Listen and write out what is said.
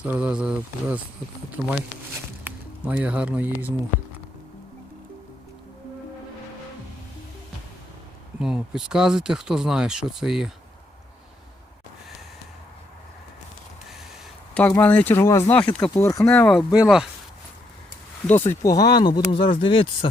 Зараз, зараз, зараз, так, тримай. Має гарно її візьму. Ну, підказуйте, хто знає, що це є. Так, в мене є чергова знахідка поверхнева, била досить погано, будемо зараз дивитися.